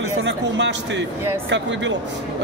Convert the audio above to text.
Ste onako u mašti kako bi bilo.